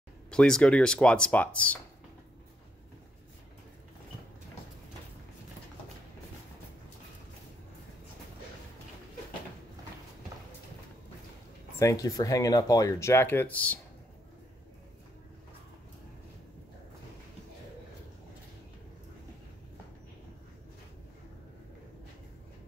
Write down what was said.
Please go to your squad spots. Thank you for hanging up all your jackets.